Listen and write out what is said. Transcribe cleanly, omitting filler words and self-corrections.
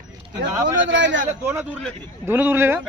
दोनच राहिले, दोनच उरले ते. दोनच उरले का?